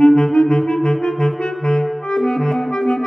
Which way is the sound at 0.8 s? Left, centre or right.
Left.